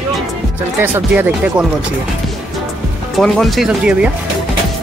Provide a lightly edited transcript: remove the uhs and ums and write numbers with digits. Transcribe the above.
चलते हैं सब्जियां देखते हैं कौन कौन सी है। कौन कौन सी सब्जी है भैया?